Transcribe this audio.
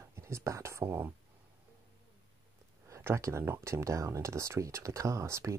in his bat form. Dracula knocked him down into the street with a car speeding.